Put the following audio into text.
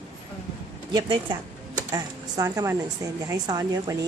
เย็บได้จับ ซ้อนเข้ามา1 เซนอย่าให้ซ้อนเยอะกว่านี้